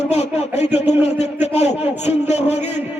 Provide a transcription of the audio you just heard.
এই যে তোমরা দেখতে পাও সুন্দর রঙিন।